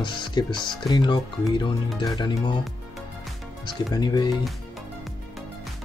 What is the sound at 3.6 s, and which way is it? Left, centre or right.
Speech, centre.